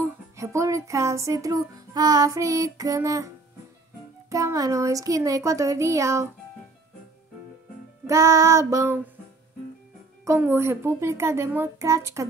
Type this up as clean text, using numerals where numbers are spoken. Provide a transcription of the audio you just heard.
República Centro-Africana, Camarões, Guiné Equatorial, Gabão, Congo, República Democrática.